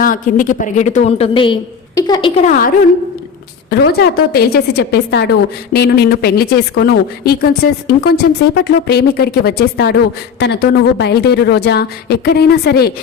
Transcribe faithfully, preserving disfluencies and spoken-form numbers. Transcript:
కిందికి పరిగెడుతూ ఉంటుంది. ఇక ఇక్కడ అరుణ్ రోజాతో తేల్చేసి చెప్పేస్తాడు, నేను నిన్ను పెళ్లి చేసుకోను, ఈ కొంచెం ఇంకొంచెం సేపట్లో ప్రేమ్ ఇక్కడికి వచ్చేస్తాడు, తనతో నువ్వు బయలుదేరు రోజా, ఎక్కడైనా సరే.